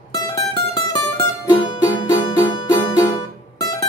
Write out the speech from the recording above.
(no speech)